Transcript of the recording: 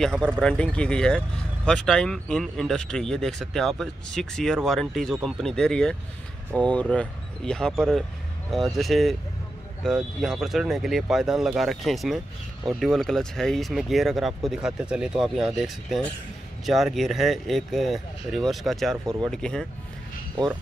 यहाँ पर ब्रांडिंग की गई है, first time in industry. ये देख सकते हैं आप, 6 ईयर वारंटी जो कंपनी दे रही है। और यहाँ पर जैसे यहाँ पर चढ़ने के लिए पायदान लगा रखे हैं इसमें, और ड्यूअल क्लच है ही इसमें। गियर अगर आपको दिखाते चले तो आप यहाँ देख सकते हैं 4 गियर है, एक रिवर्स का, 4 फॉरवर्ड के हैं। और